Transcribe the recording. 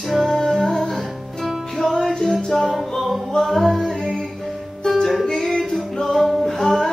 เธอ คอยจะจำเอาไว้ จากนี้ทุกลมหาย